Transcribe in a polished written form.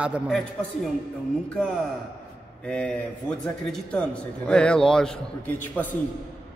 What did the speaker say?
Mano. É, tipo assim, eu nunca vou desacreditando, você entendeu? É, lógico. Porque, tipo assim,